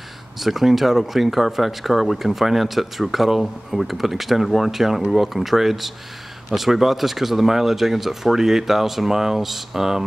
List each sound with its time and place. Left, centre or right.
0.4 s speech: centre